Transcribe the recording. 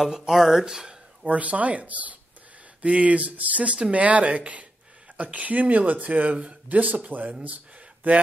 Art or science. These systematic, accumulative disciplines that